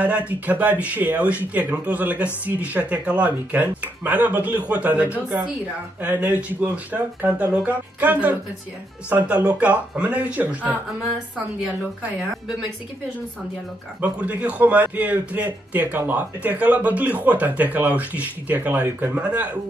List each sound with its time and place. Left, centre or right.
0.0 s a man's voice: centre
9.5 s speech: centre
14.0 s a man's voice: centre